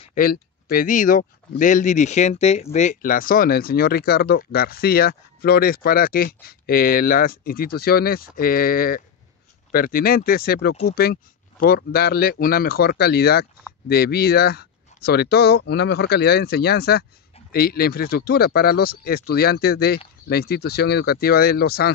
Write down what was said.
El pedido del dirigente de la zona, el señor Ricardo García Flores, para que las instituciones pertinentes se preocupen por darle una mejor calidad de vida, sobre todo una mejor calidad de enseñanza y la infraestructura para los estudiantes de la institución educativa de Los Ángeles.